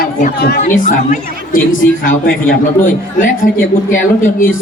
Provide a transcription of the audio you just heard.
966นิสสันเก๋งสีขาวไปขยับรถด้วย และใครเจ็บกุญแจรถยนต์อี